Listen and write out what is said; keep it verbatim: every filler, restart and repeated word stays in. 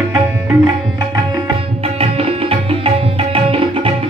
(no speech)